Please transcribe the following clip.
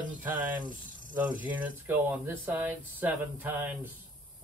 Times those units go on this side, 7 times.